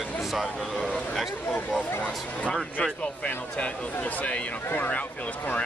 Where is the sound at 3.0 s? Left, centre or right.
Left.